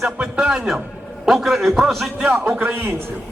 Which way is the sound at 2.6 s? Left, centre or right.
Right.